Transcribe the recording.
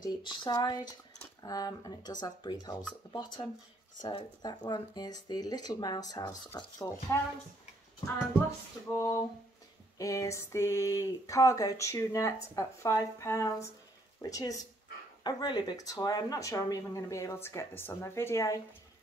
Each side, and it does have breathe holes at the bottom. So that one is the Little Mouse House at £4. And last of all is the Cargo Chewnet at £5, which is a really big toy. I'm not sure I'm even going to be able to get this on the video.